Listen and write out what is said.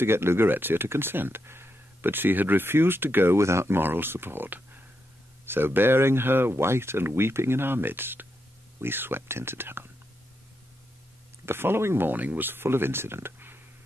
To get Lucrezia to consent, but she had refused to go without moral support. So bearing her white and weeping in our midst, we swept into town. The following morning was full of incident.